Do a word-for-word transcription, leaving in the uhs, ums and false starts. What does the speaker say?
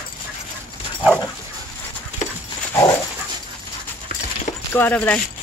Go out over there.